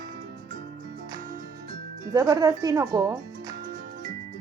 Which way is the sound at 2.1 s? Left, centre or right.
Centre.